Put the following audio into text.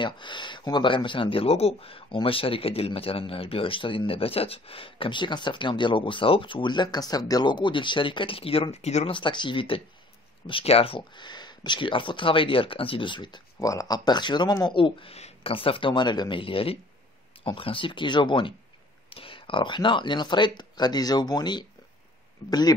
هما باغيين مثلا des logos، هما الشركة ديال مثلا البيع والشراء ديال النباتات، كنمشي كنصيفط لهم des logos صاوبت، ولا كنصيفط des logos ديال الشركات اللي كيديروا نفس l'activité باش كيعرفوا ال travail ديالك، ainsi de suite. Voilà، à partir du moment où كنصيفط لهم أنا le mail ديالي، en principe كيجاوبوني. Alors حنا لنفرض غادي يجاوبوني باللي.